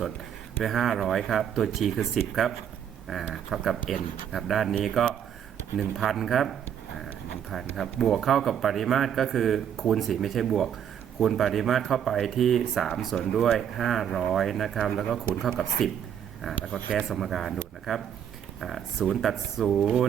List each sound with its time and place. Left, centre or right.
0.6 s speech: centre
7.5 s speech: centre
14.1 s speech: centre
14.3 s speech: centre
14.8 s speech: centre
16.7 s speech: left
17.1 s speech: centre